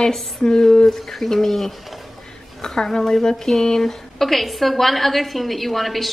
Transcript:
Nice, smooth, creamy, caramely looking. Okay, so one other thing that you want to be